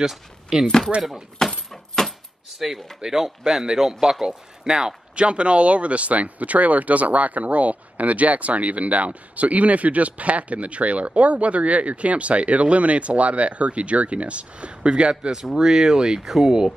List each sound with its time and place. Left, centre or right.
0.5 s speech: right
1.7 s keys jangling: centre
2.6 s speech: centre
3.0 s speech: right
5.1 s speech: right
15.6 s speech: centre